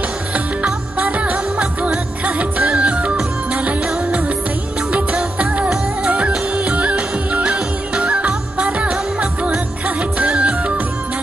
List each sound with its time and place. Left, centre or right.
0.9 s music: right
4.9 s music: right
7.4 s music: centre
8.2 s music: right